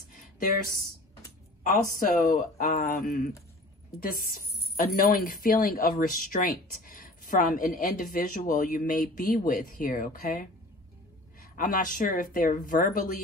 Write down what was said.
There's also this annoying feeling of restraint from an individual you may be with here, okay? I'm not sure if they're verbally